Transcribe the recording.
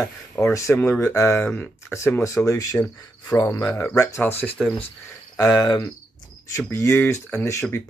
or a similar solution from Reptile Systems should be used, and this should be